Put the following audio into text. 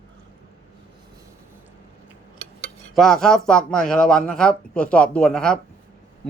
ฝากครับฝากใหม่คารวันนะครับ ตรวจสอบด่วนนะครับ